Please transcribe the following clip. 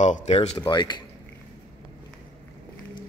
Oh, there's the bike.